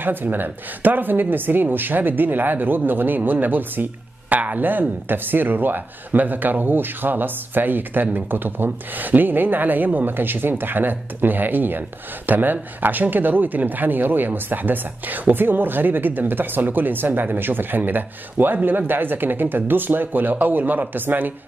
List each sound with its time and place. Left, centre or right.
0.0 s speech: right